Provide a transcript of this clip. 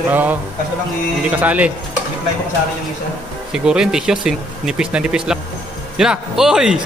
Oo. Kaso lang eh. Hindi kasali. Hindi pala ito kasali yung isa. Siguro yung tissues, nipis na nipis lang. Yun na! Oy!